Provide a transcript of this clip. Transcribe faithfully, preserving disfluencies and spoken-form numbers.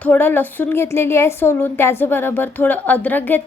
थोडं लसूण घेतलेली आहे सोलून, त्याचबरोबर थोडं अद्रक घेत.